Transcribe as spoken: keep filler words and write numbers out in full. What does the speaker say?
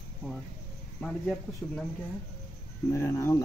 और महाराज जी, आपका शुभ नाम क्या है? मेरा नाम।